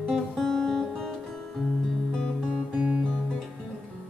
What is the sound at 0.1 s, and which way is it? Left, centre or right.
Music, centre.